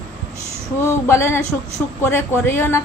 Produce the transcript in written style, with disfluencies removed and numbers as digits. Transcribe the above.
সুখ বলে না, সুখ সুখ করে করিও না।